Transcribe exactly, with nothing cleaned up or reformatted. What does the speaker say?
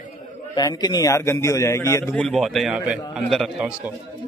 पहन के नहीं यार, गंदी हो जाएगी ये, धूल बहुत है यहाँ पे, अंदर रखता हूँ इसको।